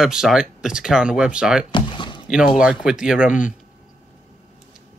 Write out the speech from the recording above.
Website, the Tucana website, you know, like with your